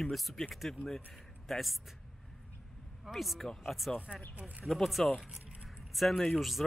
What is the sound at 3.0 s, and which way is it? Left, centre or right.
Speech, centre.